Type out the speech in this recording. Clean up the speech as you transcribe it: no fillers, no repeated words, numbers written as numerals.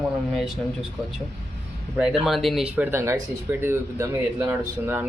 మనం వేసినాం చూసుకోవచ్చు. ఇప్పుడైతే మనం దీన్ని ఇచ్చి పెడతాం గాయ్స్, ఇచ్చి పెట్టి చూపిద్దాం ఇది ఎట్లా నడుస్తుందో.